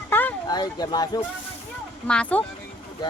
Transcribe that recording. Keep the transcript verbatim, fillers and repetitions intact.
Ay, diyan masuk. Masuk.